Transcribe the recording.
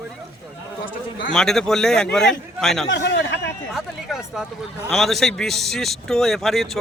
মাটিতে পড়লে একবারে ফাইনাল। আমাদের সেই বিশিষ্ট এফারি।